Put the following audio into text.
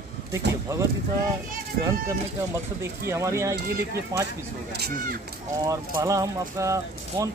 देखिए, भगवत गीता ग्रहण करने का मकसद एक ही, हमारे यहाँ ये देखिए 5 पीस होगा। और पहला हम आपका कौन।